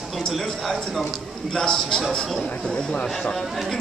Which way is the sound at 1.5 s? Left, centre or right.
Centre.